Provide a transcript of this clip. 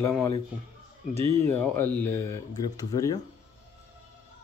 السلام عليكم. دي عقل جريبتوفيريا.